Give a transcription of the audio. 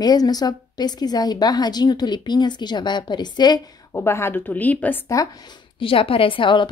Mesmo, é só pesquisar aí Barradinho Tulipinhas, que já vai aparecer, ou Barrado Tulipas, tá? Que já aparece a aula.